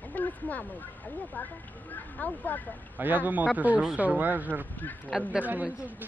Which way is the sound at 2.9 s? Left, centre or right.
Right.